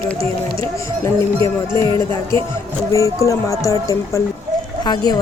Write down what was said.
ಇರೋದೇನು ಅಂದರೆ, ನಾನು ನಿಮಗೆ ಮೊದಲೇ ಹೇಳಿದಾಗೆ ವೇಕುಲ ಮಾತಾ ಟೆಂಪಲ್ ಹಾಗೆ.